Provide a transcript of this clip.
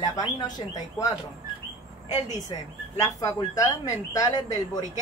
La página 84, él dice: las facultades mentales del.